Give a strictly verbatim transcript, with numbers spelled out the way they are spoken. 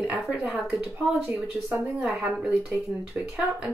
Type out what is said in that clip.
An effort to have good topology, which is something that I hadn't really taken into account.